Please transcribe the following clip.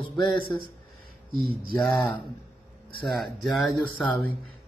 Veces y ya, o sea, ya ellos saben.